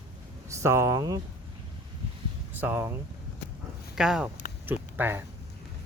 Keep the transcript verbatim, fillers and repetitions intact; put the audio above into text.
สอง สอง เก้าจุดแปด